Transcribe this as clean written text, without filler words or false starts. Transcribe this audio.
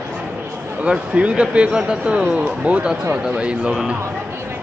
अगर फ्यूल का पे करता तो बहुत अच्छा होता भाई इन लोगों ने।